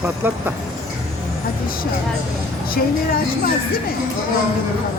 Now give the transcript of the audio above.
Patlat da. Hadi inşallah. Şeyleri açmaz değil mi?